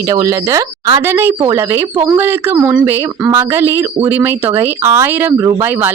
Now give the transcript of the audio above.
உள்ளது. அதனை போலவே பொங்கலுக்கு முன்பே மகளிர் உரிமை தொகை 1000 ரூபாய்.